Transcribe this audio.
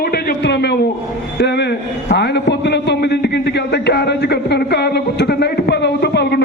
ఒకటే చెప్తున్నాం మేము, ఏమే ఆయన పొద్దున 9ంటికి ఇంటికి వెళ్తే క్యారేజ్ కట్టుకొని కార్లో కూర్చుంటే నైట్ 10 అవుతూ 11.